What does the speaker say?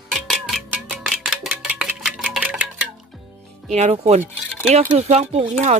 นี่นะทุกคน นี่ก็คือเครื่องปรุงที่เรา